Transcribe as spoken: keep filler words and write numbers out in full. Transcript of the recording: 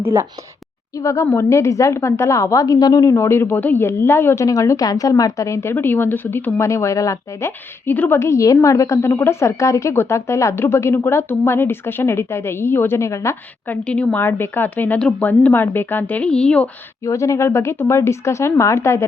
ಬಂದಿಲ್ಲ. ಇವಾಗ ಮೊನ್ನೆ ರಿಸಲ್ಟ್ ಬಂತಲ್ಲ, ಅವಾಗಿಂದನೂ ನೀವು ನೋಡಿರ್ಬೋದು, ಎಲ್ಲ ಯೋಜನೆಗಳನ್ನು ಕ್ಯಾನ್ಸಲ್ ಮಾಡ್ತಾರೆ ಅಂತ ಹೇಳ್ಬಿಟ್ಟು ಈ ಒಂದು ಸುದ್ದಿ ತುಂಬಾ ವೈರಲ್ ಆಗ್ತಾ ಇದೆ. ಇದ್ರ ಬಗ್ಗೆ ಏನು ಮಾಡಬೇಕಂತನೂ ಕೂಡ ಸರ್ಕಾರಕ್ಕೆ ಗೊತ್ತಾಗ್ತಾ ಇಲ್ಲ. ಅದ್ರ ಬಗ್ಗೆನೂ ಕೂಡ ತುಂಬಾ ಡಿಸ್ಕಷನ್ ನಡೀತಾ ಇದೆ. ಈ ಯೋಜನೆಗಳನ್ನ ಕಂಟಿನ್ಯೂ ಮಾಡಬೇಕಾ ಅಥವಾ ಏನಾದರೂ ಬಂದ್ ಮಾಡಬೇಕಾ ಅಂತೇಳಿ ಈ ಯೋ ಯೋಜನೆಗಳ ಬಗ್ಗೆ ತುಂಬ ಡಿಸ್ಕಷನ್ ಮಾಡ್ತಾ ಇದ್ದಾರೆ.